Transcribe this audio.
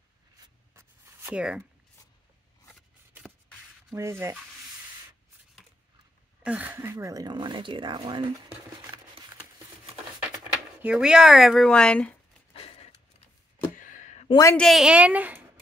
Here. What is it? Ugh, I really don't want to do that one. Here we are, everyone. One day in.